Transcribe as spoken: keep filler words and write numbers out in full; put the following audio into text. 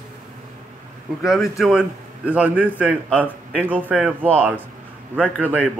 We're gonna be doing this our new thing of Engle Fan Vlogs record label.